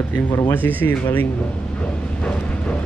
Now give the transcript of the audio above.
Informasi sih paling.